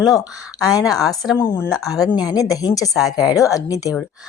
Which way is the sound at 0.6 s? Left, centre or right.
Left.